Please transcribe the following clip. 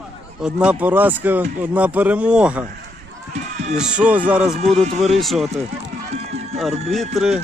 Одна поразка, одна перемога. І що зараз будуть вирішувати арбітри?